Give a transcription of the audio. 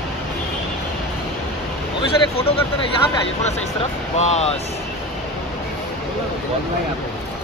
अभी सर एक फोटो करते ना, यहाँ पे आइए थोड़ा सा इस तरफ, बस।